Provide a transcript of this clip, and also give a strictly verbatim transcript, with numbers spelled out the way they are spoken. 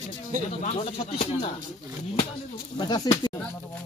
ᱱᱚᱰᱮ ᱪᱷᱚᱛᱨᱤᱥ ᱴᱤ ᱢᱮᱱᱟᱜᱼᱟ᱾ ᱯᱚᱸᱪᱟᱥᱤ।